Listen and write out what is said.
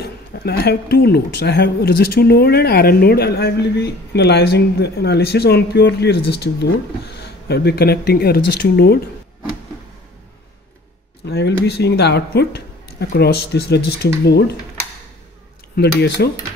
And I have two loads. I have resistive load and RL load, and I will be analyzing the analysis on purely resistive load. I will be connecting a resistive load. I will be seeing the output across this resistive load on the DSO.